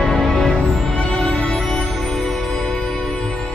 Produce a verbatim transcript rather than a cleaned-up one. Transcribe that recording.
(no speech)